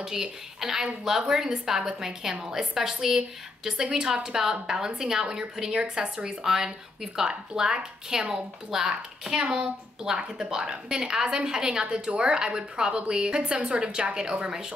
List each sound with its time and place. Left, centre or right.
0.0 s a woman's voice: centre